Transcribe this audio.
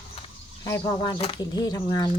ให้พ่อบ้านไปกินที่ทำงาน